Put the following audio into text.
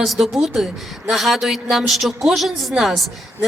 Здобути нагадують нам, що кожен з нас не